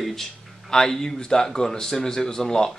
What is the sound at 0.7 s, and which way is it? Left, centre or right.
Speech, centre.